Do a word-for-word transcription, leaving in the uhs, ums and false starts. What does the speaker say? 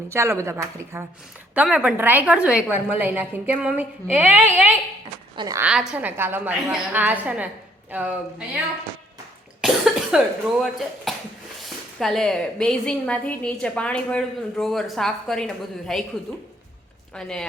ચાલો બધા ભાખરી ખાવા. તમે પણ ટ્રાય કરજો એકવાર મલાઈ નાખીને. કેમ મમ્મી? એ એ અને આ છે ને કાલ અમારું આ- આ છે ને ડ્રોવર છે. કાલે બેઝિનમાંથી નીચે પાણી પડ્યું હતું, ડ્રોવર સાફ કરીને બધું રાખ્યું હતું અને.